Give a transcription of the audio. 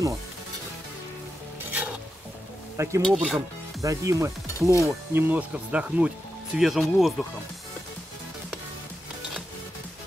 Таким образом, дадим мы плову немножко вздохнуть свежим воздухом.